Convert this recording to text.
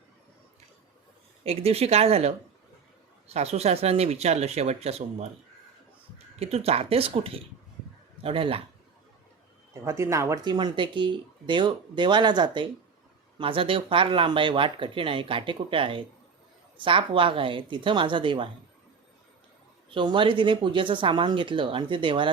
एक दिवशी काय झालं, सासू सासऱ्यांनी विचारलं शेवटच्या सोमवारी की तू जातेस कुठे एवढ्या लांब? तेव्हा ती नावडती म्हणते की देवाला जाते, माझा देव फार लांब आहे, वाट कठीण आहे, काटे कुठे आहेत, साप वाघ आहे, तिथं माझा देव आहे. सोमवारी तिने पूजेचं सामान घेतलं आणि ती देवाला.